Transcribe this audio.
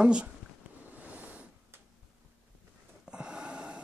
Ones.